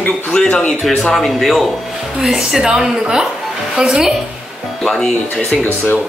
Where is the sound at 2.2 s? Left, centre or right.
Centre.